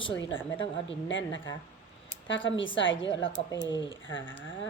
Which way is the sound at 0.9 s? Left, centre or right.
Left.